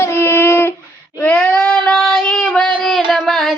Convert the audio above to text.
वेळ नाही भरीन.